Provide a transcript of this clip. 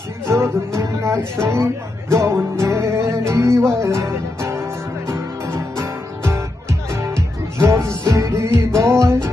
She took the midnight train going anywhere. Georgia City boy.